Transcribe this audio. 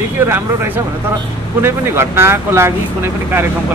देखियो राम्रो रहेछ भनेर। तर कुनै पनि घटनाको लागि, कुनै पनि कार्यक्रमको।